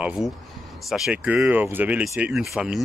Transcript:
À vous. Sachez que vous avez laissé une famille.